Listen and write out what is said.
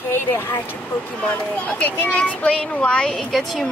Hey, they hatch a Pokemon egg. Okay, can you explain why it gets you